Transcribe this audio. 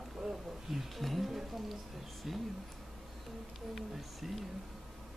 You can? I see you. I see you.